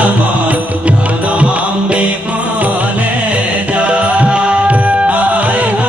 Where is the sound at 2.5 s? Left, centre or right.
Right.